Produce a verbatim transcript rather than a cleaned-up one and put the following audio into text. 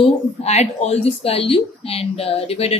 Add all this value and uh, divided.